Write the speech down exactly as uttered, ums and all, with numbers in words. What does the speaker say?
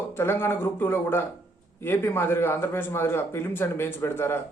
Telangana group టూలో కూడా AP మాదిరిగా, ఆంధ్రప్రదేశ్ మాదిరిగా prelims and mains పెడతారా?